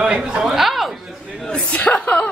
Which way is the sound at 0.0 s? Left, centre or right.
Centre.